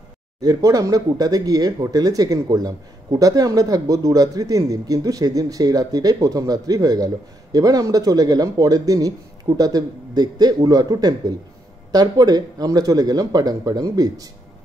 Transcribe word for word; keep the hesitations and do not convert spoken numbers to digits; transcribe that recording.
এরপর আমরা কুটাতে গিয়ে হোটেলে চেক ইন করলাম। কুটাতে আমরা থাকবো দু রাত্রি তিন দিন, কিন্তু সেদিন সেই রাত্রিটাই প্রথম রাত্রি হয়ে গেল। এবার আমরা চলে গেলাম পরের দিনই কুটাতে দেখতে উলুয়াটু টেম্পল। তারপরে আমরা চলে গেলাম পাডাং পাডাং বিচ।